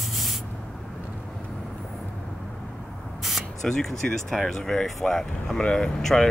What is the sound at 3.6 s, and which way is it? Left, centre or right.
Speech, centre.